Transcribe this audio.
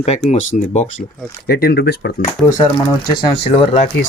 Packing వస్తుంది box లో. 18 rupees పడుతుంది. ఇప్పుడు సార్ మనం వచ్చేసాం సిల్వర్ రాఖీ.